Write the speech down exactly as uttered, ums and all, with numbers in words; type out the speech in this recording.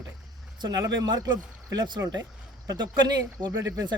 So నలభై మార్కులు ఫిలప్స్లు ఉంటాయి. ప్రతి ఒక్కరిని ఓబుల్ డిఫెన్స్.